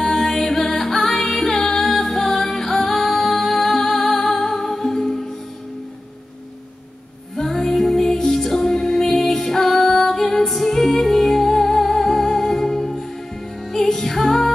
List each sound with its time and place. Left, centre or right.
0.0 s music: centre
7.4 s music: centre